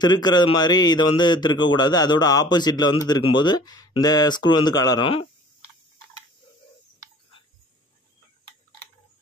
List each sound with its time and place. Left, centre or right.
0.0 s a man's voice: centre